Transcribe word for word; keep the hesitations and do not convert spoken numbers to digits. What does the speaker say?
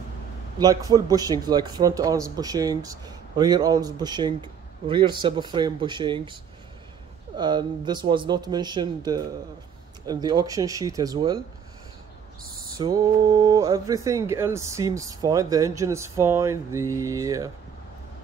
Like full bushings, like front arms bushings, rear arms bushing, rear subframe bushings. And this was not mentioned uh, in the auction sheet as well. So everything else seems fine. The engine is fine. The